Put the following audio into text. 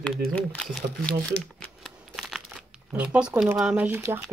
Des ongles, ce sera de plus en plus. Je pense qu'on aura un Magikarp.